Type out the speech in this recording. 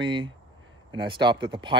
And I stopped at the